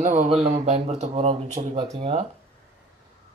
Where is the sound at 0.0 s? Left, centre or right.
Right.